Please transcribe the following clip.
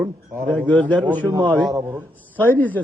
Ve gözler ışıl mavi. Sayın izleyiciler.